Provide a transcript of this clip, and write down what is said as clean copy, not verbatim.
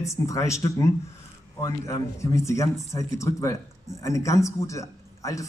Letzten drei Stücken. Und ich habe mich jetzt die ganze Zeit gedrückt, weil eine ganz gute alte